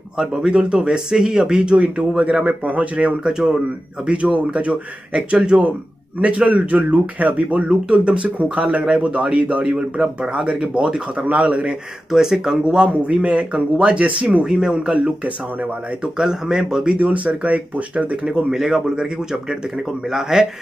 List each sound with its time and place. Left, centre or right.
0.2 s speech: centre
0.5 s speech: right
3.3 s speech: right
9.8 s speech: centre
10.3 s speech: right
12.1 s speech: centre
12.6 s speech: right
14.4 s speech: centre
16.0 s speech: centre
17.0 s speech: right
18.2 s speech: centre